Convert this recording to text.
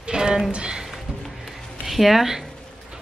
And yeah.